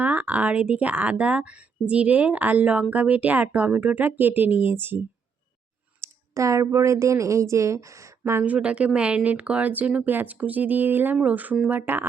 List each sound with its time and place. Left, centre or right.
0.0 s speech: right
6.0 s a woman's voice: right
8.2 s speech: right
8.4 s speech: centre